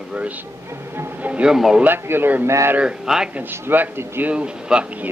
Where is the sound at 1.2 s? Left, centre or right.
Right.